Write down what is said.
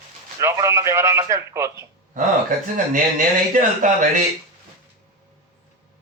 లోపల ఉన్నది ఎవరన్నా తెలుసుకోవచ్చు. ఖచ్చితంగా నేనైతే వెళ్తాను రెడీ.